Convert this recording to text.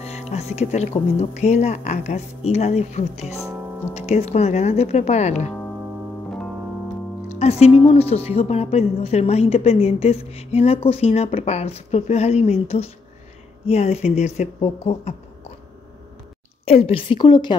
Así que te recomiendo que la hagas y la disfrutes. No te quedes con las ganas de prepararla. Asimismo, nuestros hijos van aprendiendo a ser más independientes en la cocina, a preparar sus propios alimentos y a defenderse poco a poco. El versículo que